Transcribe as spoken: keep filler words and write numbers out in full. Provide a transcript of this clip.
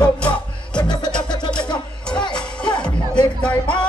Bumper. But I said that's a Jamaica. Hey, yeah. Take time.